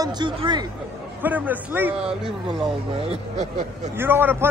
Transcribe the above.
1, 2, 3. Put him to sleep. Leave him alone, man. You don't want to punch.